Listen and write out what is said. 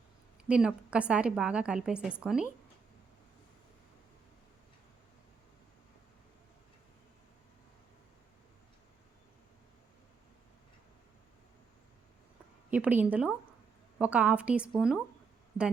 దీన్ని ఒక్కసారి బాగా కలిపేసేసుకొని ఇప్పుడు ఇందులో ఒక half tea spoon.